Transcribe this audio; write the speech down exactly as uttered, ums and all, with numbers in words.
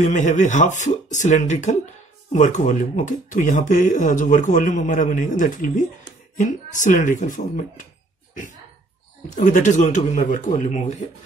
We may have a half cylindrical work volume. Okay, तो यहाँ पे जो work volume हमारा बनेगा that will be in cylindrical format. Okay, that is going to be my work volume over here.